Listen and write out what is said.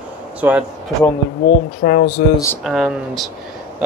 So I had put on the warm trousers and